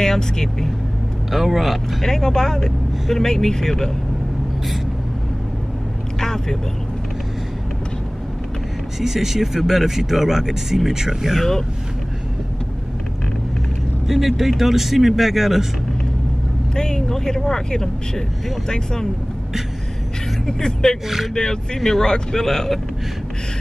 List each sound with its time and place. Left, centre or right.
0.0 s speech: centre
1.3 s speech: centre
2.0 s speech: centre
6.1 s speech: centre
9.0 s speech: centre
14.0 s speech: centre
16.7 s speech: left
20.4 s speech: centre